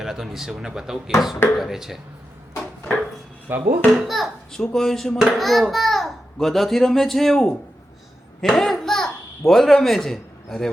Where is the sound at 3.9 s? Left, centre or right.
Centre.